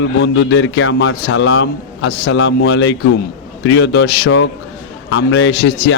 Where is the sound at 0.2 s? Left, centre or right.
Left.